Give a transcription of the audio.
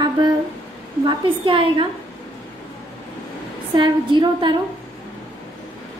अब वापस क्या आएगा, 0 उतारो।